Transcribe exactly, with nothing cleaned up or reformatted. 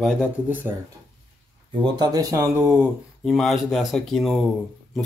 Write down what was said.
Vai dar tudo certo. Eu vou estar deixando imagem dessa aqui no, no